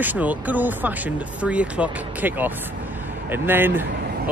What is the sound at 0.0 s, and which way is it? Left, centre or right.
Speech, centre.